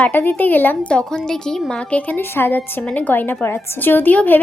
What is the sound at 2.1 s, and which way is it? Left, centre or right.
Speech, left.